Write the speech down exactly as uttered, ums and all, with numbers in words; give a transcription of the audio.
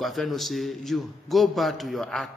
I know say you go back to your art.